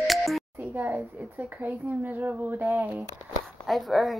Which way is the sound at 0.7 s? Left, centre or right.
Right.